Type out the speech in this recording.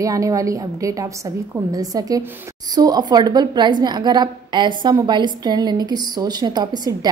आने वाली अपडेट आप सभी को मिल सके। सो अफोर्डेबल प्राइस में अगर आप ऐसा मोबाइल स्टैंड लेने की सोच रहे हैं तो आप इसे।